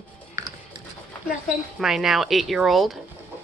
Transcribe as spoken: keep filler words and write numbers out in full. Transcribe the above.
Nothing. My now eight-year-old.